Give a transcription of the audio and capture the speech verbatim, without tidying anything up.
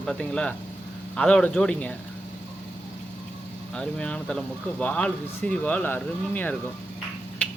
பார்த்தீங்களா? அதோட ஜோடிங்க. அருமையான தலைமுக்கு, வால் விசிறி வால் அருமையாக இருக்கும்.